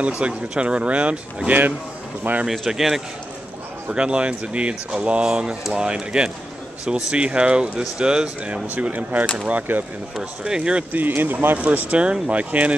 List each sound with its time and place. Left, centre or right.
0.2 s speech: right
2.4 s speech: centre
3.9 s speech: right
8.6 s speech: right
10.1 s speech: centre
10.9 s speech: right
11.5 s speech: right